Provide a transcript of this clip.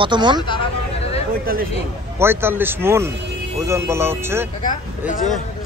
কত মন? 45 মন। 45 মন ওজন বলা হচ্ছে। এই যে।